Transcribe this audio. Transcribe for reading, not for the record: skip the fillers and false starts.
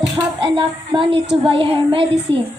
Have enough money to buy her medicine.